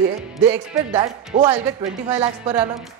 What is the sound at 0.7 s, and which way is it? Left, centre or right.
A woman's voice, centre.